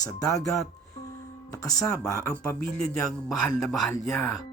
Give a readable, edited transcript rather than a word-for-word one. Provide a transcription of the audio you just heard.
Sa dagat, nakasama ang pamilya niyang mahal na mahal niya.